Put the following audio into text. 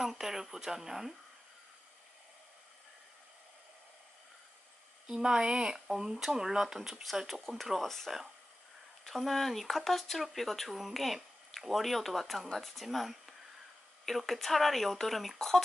상태를 보자면 이마에 엄청 올라왔던 좁쌀 조금 들어갔어요. 저는 이 카타스트로피가 좋은 게 워리어도 마찬가지지만 이렇게 차라리 여드름이 커져.